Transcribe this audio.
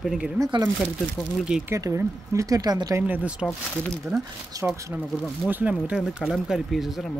அப்படின்னு கேட்டிங்கன்னா கலம்காரி இருக்கும். உங்களுக்கு எக்கேட்டு வேணும், எக்கேட்டு அந்த டைமில் எந்த ஸ்டாக்ஸ் இருந்ததுன்னா ஸ்டாக்ஸ் நம்ம கொடுப்போம். மோஸ்ட்லி நம்மகிட்ட வந்து கலம்காரி பீசஸை நம்ம.